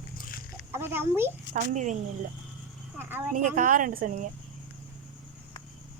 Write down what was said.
அப்ப தம்பி? தம்பி வெஞ்சில்ல. நீங்கள் காரன்னு சொன்னீங்க.